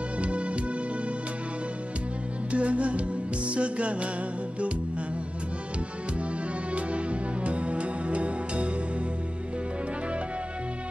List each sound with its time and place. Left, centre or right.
0.2 s music: right
2.5 s music: right
6.7 s music: right